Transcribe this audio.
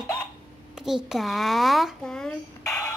Tiga.